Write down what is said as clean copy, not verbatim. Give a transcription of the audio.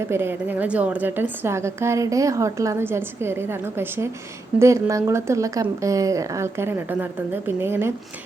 പേരായിരുന്നു. ഞങ്ങൾ ജോർജേട്ടൻ ശാഖക്കാരുടെ ഹോട്ടലാണെന്ന് വിചാരിച്ച് കയറിയതാണ്. പക്ഷേ ഇത് എറണാകുളത്തുള്ള ആൾക്കാരാണ് കേട്ടോ നടത്തുന്നത്. പിന്നെ ഇങ്ങനെ.